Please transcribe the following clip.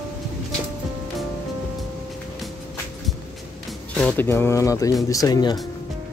So tignan muna natin yung design niya.